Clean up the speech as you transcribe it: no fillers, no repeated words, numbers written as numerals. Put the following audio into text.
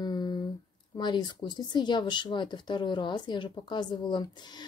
Марии Искусницы. Я вышиваю это второй раз. Я уже показывала.